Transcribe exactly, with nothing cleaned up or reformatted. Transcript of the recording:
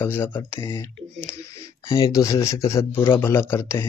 कब्ज़ा करते हैं, एक दूसरे से के साथ बुरा भला करते हैं।